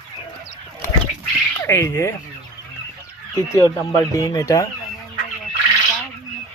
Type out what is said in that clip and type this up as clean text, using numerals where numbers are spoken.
এই যে তৃতীয় নাম্বার ডিম এটা।